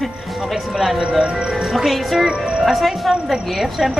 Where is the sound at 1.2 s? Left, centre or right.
Right.